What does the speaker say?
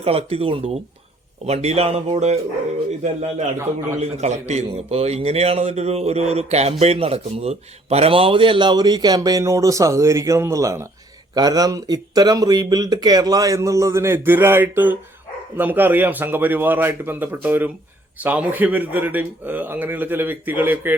Collect ചെയ്ത് കൊണ്ടുപോകും. വണ്ടിയിലാണ് ഇപ്പോൾ ഇവിടെ ഇതെല്ലാം അടുത്ത വീടുകളിൽ നിന്ന് കളക്ട് ചെയ്യുന്നത്. അപ്പോൾ ഇങ്ങനെയാണ് അതിന്റെ ഒരു ഒരു ഒരു ക്യാമ്പയിൻ നടക്കുന്നത്. പരമാവധി എല്ലാവരും ഈ ക്യാമ്പയിനോട് സഹകരിക്കണം എന്നുള്ളതാണ്. കാരണം ഇത്തരം റീബിൽഡ് കേരള എന്നുള്ളതിനെതിരായിട്ട് നമുക്കറിയാം, സംഘപരിവാറായിട്ട് ബന്ധപ്പെട്ടവരും സാമൂഹ്യ വിരുദ്ധരുടെയും അങ്ങനെയുള്ള ചില വ്യക്തികളെയൊക്കെ.